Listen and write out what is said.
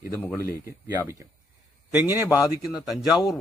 ഇത് മുകളിലേക്ക് വ്യാപിക്കും. തെങ്ങിനെ ബാധിക്കുന്ന തഞ്ചാവൂർ